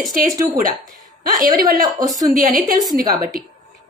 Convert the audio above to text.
Stage 2 కూడా ఎవరి వల్ల వస్తుంది అనేది తెలుస్తుంది కాబట్టి.